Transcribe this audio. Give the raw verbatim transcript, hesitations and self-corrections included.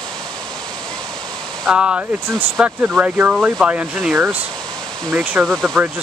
Uh, it's inspected regularly by engineers to make sure that the bridge is